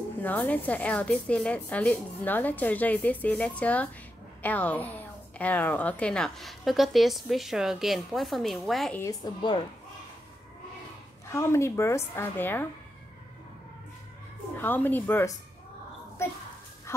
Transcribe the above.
No letter L. This is no letter J. This is letter L. L. Okay, now look at this picture again. Point for me. Where is a bird? How many birds are there? How many birds?